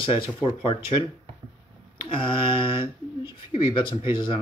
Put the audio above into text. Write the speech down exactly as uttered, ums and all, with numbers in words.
It's a four-part tune. Uh, there's a few wee bits and pieces in.